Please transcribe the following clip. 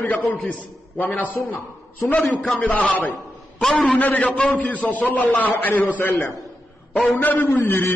Nabiga qowlkiisa waa min asunna, sunnadii ka mid ahaaday qowluhu nabiga qowlkiisa sala allahu calayhi wasalam oo uu nabigu yidhi.